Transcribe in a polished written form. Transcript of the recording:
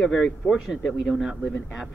Are very fortunate that we do not live in Africa.